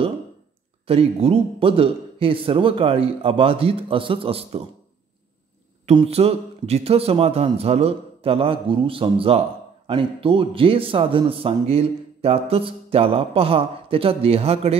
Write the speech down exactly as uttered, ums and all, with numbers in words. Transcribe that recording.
तरी गुरुपद हे सर्व काळी अबाधित असंच असतं. तुमचं जिथं समाधान झालं त्याला गुरु समजा आणि तो जे साधन सांगेल त्यातच त्याला पहा, त्याच्या देहाकडे.